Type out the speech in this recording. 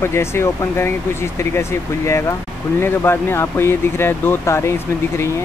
तो जैसे ही ओपन करेंगे कुछ इस तरीके से खुल जाएगा। खुलने के बाद में आपको ये दिख रहा है दो तारें इसमें दिख रही हैं।